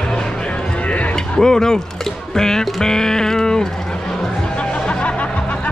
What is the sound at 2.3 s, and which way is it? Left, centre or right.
Music, centre.